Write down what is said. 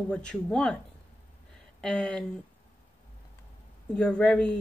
What you want, and you're very